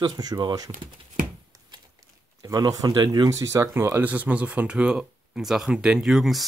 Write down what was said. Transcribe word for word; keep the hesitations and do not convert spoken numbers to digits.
Lass mich überraschen. Immer noch von Dan Jürgens, ich sag nur, alles, was man so von hört in Sachen Dan Jürgens.